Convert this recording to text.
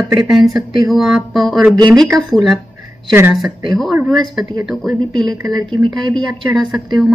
कपड़े पहन सकते हो आप, और गेंदे का फूल आप चढ़ा सकते हो। और बृहस्पति है तो कोई भी पीले कलर की मिठाई भी आप चढ़ा सकते हो।